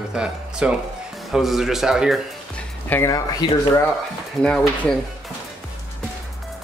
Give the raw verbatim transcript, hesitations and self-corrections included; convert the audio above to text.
With that. So hoses are just out here hanging out, heaters are out, and now we can